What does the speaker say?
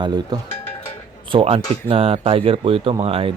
Ito. So antique na tiger po ito mga idol.